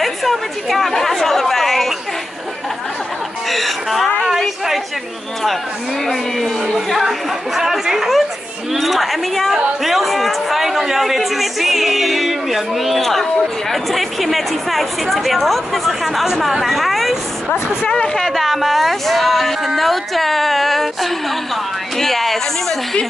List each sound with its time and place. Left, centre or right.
0.0 s chatter: centre
3.4 s a sound: centre
6.0 s a woman's voice: centre
17.5 s speech: left
18.3 s speech: centre